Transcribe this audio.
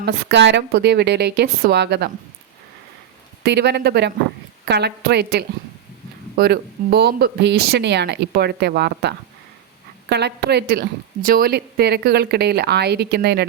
നമസ്കാരം, പുതിയ വീഡിയോയിലേക്ക് സ്വാഗതം. തിരുവനന്തപുരം കളക്ട്രേറ്റിൽ ഒരു ബോംബ് ഭീഷണിയാണ് ഇപ്പോഴത്തെ വാർത്ത. കളക്ട്രേറ്റിൽ ജോലി തിരക്കുകൾക്കിടയിൽ ആയിരിക്കുന്നതിനിടയിൽ.